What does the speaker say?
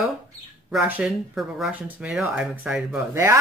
Russian, purple Russian tomato. I'm excited about that.